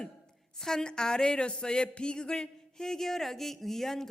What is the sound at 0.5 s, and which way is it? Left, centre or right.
A man's voice, centre.